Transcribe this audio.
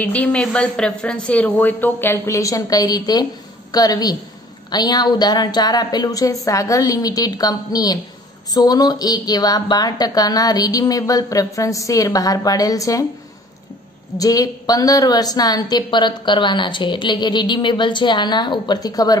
Redeemable preference share હોય તો calculation કઈ રીતે કરવી? અહીંયા ઉદાહરણ 4 આપેલું છે. સાગર લિમિટેડ કંપનીએ 100નો એક એવા 12 ટકાના redeemable preference share બહાર પાડેલ છે, જે 15 વર્ષના અંતે પરત કરવાના છે. એટલે કે રિડીમેબલ છે, આના ઉપરથી ખબર.